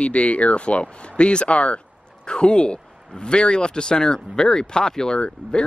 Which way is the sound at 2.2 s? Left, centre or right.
Left.